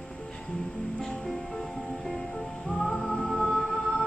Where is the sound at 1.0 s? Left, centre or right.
Centre.